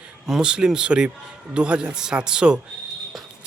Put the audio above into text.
Muslim Sharif 2700।